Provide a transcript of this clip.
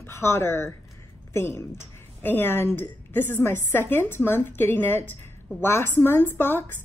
Potter themed. And this is my second month getting it. Last month's box